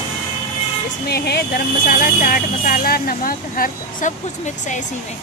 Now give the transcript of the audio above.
इसमें है गरम मसाला, चाट मसाला, नमक, हर सब कुछ मिक्स है इसी में।